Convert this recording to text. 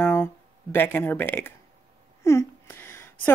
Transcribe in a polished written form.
Back in her bag. So